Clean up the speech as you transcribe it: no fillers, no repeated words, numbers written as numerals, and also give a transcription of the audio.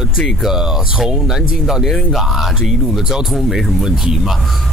这个从南京到连云港啊，这一路的交通没什么问题嘛。